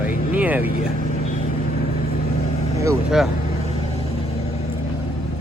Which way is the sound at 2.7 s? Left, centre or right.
Centre.